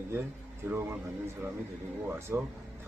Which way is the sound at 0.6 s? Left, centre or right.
Right.